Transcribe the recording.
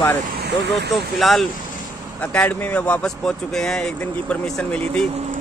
भारत। तो दोस्तों फिलहाल एकेडमी में वापस पहुंच चुके हैं, एक दिन की परमिशन मिली थी।